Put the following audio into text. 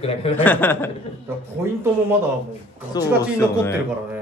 ポイントもまだもうガチガチに残ってるからね。